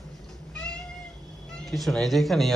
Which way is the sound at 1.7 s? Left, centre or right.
Centre.